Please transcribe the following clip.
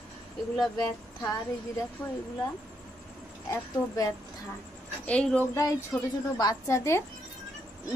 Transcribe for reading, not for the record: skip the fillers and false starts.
এগুলা ব্যথা। আর এই যে দেখো এগুলা এত ব্যথা। এই রোগটা এই ছোট ছোট বাচ্চাদের।